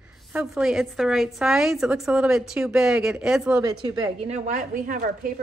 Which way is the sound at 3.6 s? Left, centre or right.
Centre.